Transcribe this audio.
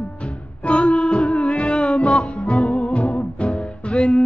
طل يا محبوب.